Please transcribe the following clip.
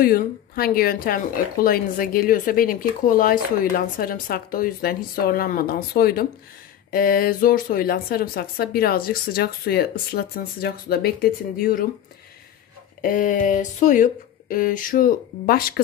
Soyun. Hangi yöntem kolayınıza geliyorsa, benimki kolay soyulan sarımsakta, o yüzden hiç zorlanmadan soydum. Zor soyulan sarımsaksa birazcık sıcak suya ıslatın, sıcak suda bekletin diyorum. Soyup şu baş